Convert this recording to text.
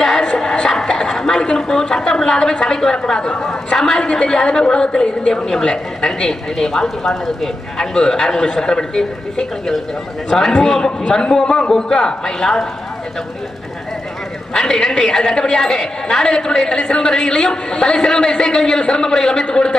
சமாளிக்கணும். சத்தம் இல்லாதவன் சபைக்கு வரக்கூடாது. சமாளிக்க தெரியாதவன் உலகத்தில் இருந்தே புண்ணியம் இல்லை. நன்றி. என்னை வாழ்க்கை பாடினதுக்கு அன்பு அருள்மொழி சக்கரவர்த்தி இசைக்கலைஞர்களுக்கு ரொம்ப நன்றி. சண்முகமா கொக்கா நன்றி நன்றி. அதுக்கு அடுத்தபடியாக நாடகத்தினுடைய தலை சிறந்த நடிகர்களையும் தலை சிறந்த இசைக்கலைஞர்கள் சிறந்த முறையில் அமைத்துக் கொடுத்த.